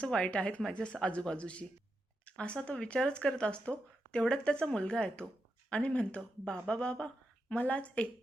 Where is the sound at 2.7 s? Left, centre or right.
Left.